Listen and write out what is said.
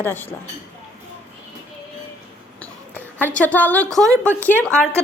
Arkadaşlar. Hadi çatalları koy bakayım.